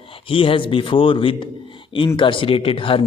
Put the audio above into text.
He has before with incarcerated hernia.